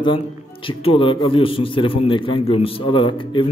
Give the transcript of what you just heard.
Çıktı olarak alıyorsunuz, telefonun ekran görüntüsü alarak evin